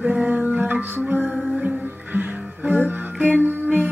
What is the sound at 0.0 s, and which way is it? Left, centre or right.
Music, right.